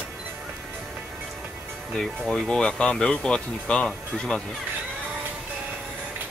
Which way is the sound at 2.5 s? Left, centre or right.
Centre.